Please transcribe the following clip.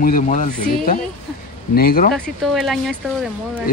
Muy de moda el violeta. Sí. Negro. Casi todo el año ha estado de moda.